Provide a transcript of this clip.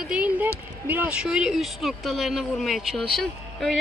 Değil de biraz şöyle üst noktalarına vurmaya çalışın. Öyle.